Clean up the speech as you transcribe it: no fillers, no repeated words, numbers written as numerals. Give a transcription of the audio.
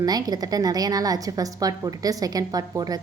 கிட்டத்தட்ட நிறைய நாள் ஆச்சு ஃபஸ்ட் பார்ட் போட்டுட்டு செகண்ட் பார்ட் போடுற.